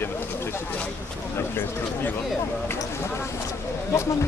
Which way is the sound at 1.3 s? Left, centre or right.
Left.